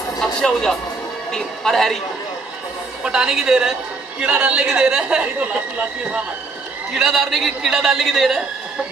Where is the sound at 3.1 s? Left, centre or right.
Centre.